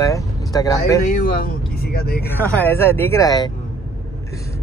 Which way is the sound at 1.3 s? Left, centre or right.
Left.